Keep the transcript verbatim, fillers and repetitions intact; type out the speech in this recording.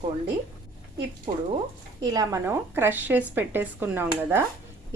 ఇప్పుడు ఇలా మనం క్రష్ చేసి పెట్టేసుకున్నాం కదా.